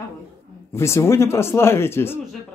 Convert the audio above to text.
Вы сегодня прославитесь. Вы уже.